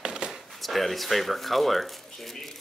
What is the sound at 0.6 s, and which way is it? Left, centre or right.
Speech, centre.